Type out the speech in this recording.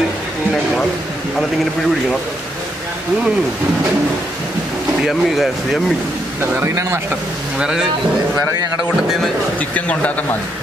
ഇങ്ങനെ എടുക്കണം, എന്നിട്ട് ഇങ്ങനെ പിടി പിടിക്കണം. Yummy guys, yummy. വിറകിനാണ് നഷ്ടം. വിറക് ഞങ്ങളുടെ കൂട്ടത്തിൽ നിന്ന് ചിക്കൻ കൊണ്ടാട്ടം വാങ്ങി.